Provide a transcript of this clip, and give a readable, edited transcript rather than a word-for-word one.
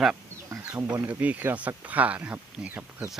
ครับข้างบนก็มีเครื่องซักผ้านะครับนี่ครับเครื่องซัก